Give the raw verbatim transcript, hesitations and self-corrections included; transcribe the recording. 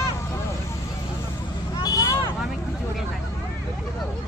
আমি একটু জোরে হাসি।